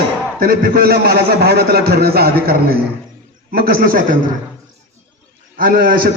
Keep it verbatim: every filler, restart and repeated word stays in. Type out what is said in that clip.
त्याने पिकवलेल्या मालाचा भाव त्याला ठरवण्याचा अधिकार नाही. मग कसलं स्वातंत्र्य? आणि शेत